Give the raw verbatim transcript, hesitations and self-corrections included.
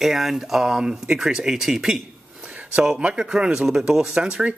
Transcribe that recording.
and um, increase A T P. So microcurrent is a little bit both sensory.